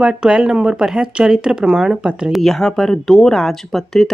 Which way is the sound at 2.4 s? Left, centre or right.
Centre.